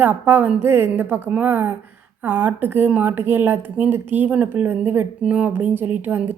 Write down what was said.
அப்பா வந்து இந்த பக்கமாக ஆட்டுக்கு மாட்டுக்கு எல்லாத்துக்குமே இந்த தீவன புல் வந்து வெட்டணும் அப்படின்னு சொல்லிட்டு வந்து.